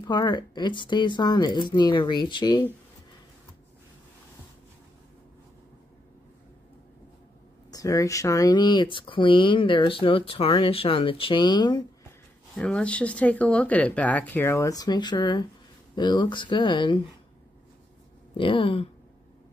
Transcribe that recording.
Part, it stays on. It is Nina Ricci. It's very shiny. It's clean. There's no tarnish on the chain. And let's just take a look at it back here. Let's make sure it looks good. Yeah.